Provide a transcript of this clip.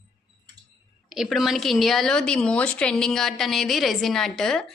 ఇప్పుడు మనకి ఇండియాలో the most trending art అనేది రెజిన్ ఆర్ట్.